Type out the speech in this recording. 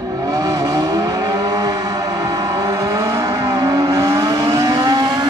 (no speech)